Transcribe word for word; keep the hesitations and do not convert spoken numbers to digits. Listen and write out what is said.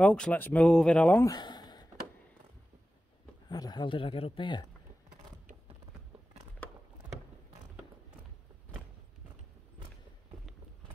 Folks, let's move it along. How the hell did I get up here?